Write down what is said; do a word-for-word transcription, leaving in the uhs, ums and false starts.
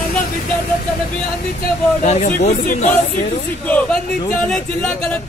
విద్యార్థుల అందించకపోవడం స్పందించాలి జిల్లా కలెక్టర్.